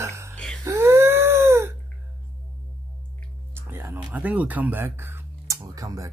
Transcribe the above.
Yeah, no, I think we'll come back. We'll come back.